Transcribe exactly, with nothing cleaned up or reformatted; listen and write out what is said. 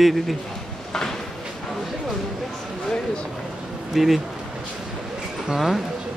Đi đi đi. Đi đi. Đó.